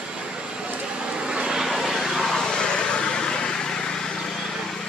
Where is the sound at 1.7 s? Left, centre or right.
Centre.